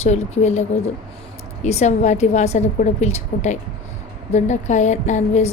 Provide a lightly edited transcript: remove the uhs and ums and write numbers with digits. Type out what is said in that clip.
జోలికి వెళ్ళకూడదు. ఇసం వాటి వాసన కూడా పీల్చుకుంటాయి. దొండకాయ నాన్ వెజ్.